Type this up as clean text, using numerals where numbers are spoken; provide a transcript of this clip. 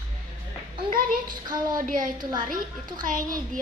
Enggak, dia kalau dia itu lari itu kayaknya dia.